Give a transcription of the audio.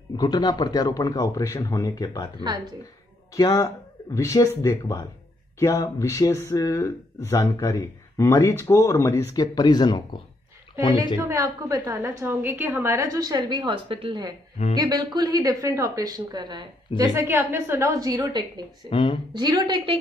घुटना प्रत्यारोपण का ऑपरेशन होने के बाद में हाँ जी, क्या विशेष देखभाल, क्या विशेष जानकारी मरीज को और मरीज के परिजनों को? पहले तो मैं आपको बताना चाहूंगी कि हमारा जो शेल्बी हॉस्पिटल है ये बिल्कुल ही डिफरेंट ऑपरेशन कर रहा है। जैसा कि आपने सुना हो जीरो टेक्निक से। Zero technique.